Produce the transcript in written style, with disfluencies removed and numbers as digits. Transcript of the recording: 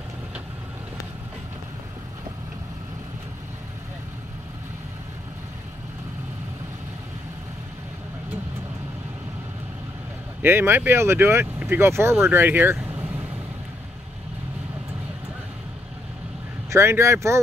Yeah, you might be able to do it if you go forward right here. Try and drive forward.